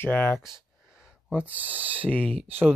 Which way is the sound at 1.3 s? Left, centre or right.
Centre.